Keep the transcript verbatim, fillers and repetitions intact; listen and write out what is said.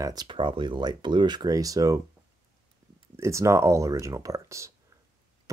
That's probably the light bluish gray, so it's not all original parts.